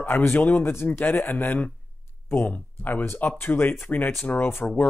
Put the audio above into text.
I was the only one that didn't get it. And then boom, I was up too late 3 nights in a row for work.